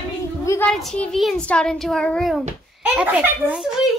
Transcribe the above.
We got a TV installed into our room. Epic, right?